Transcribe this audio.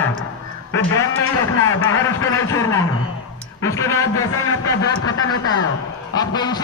वो ड्रम में ही रखना है, बाहर उसको नहीं छोड़ना है। उसके बाद जैसा ही आपका जॉब खत्म होता है, आपको उसी।